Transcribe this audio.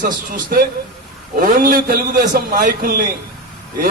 చూస్తే ఓన్లీ తెలుగుదేశం నాయకుల్ని.